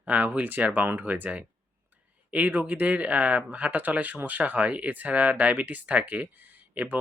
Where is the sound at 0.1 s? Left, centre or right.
Right.